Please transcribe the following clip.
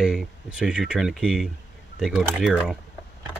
As soon as you turn the key, they go to zero.